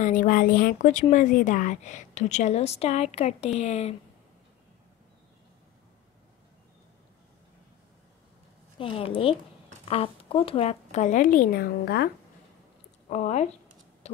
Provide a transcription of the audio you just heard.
आने वाले हैं कुछ मज़ेदार, तो चलो स्टार्ट करते हैं। पहले आपको थोड़ा कलर लेना होगा और।